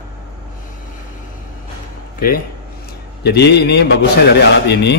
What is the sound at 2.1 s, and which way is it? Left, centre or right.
Speech, left.